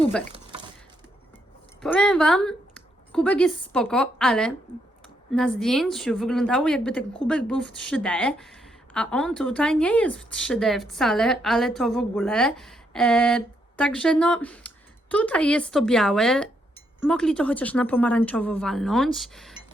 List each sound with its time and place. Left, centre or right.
1.8 s a woman's voice: centre